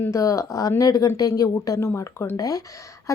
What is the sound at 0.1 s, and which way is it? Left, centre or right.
A woman's voice, left.